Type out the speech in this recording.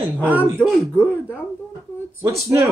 I'm doing good. I'm doing good. What's new?